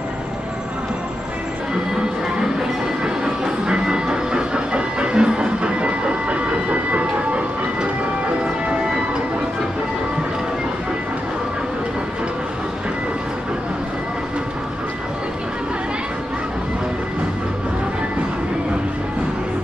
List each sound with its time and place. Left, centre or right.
3.0 s train: right